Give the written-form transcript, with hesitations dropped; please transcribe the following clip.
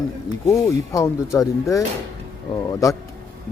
이고 2파운드짜리인데.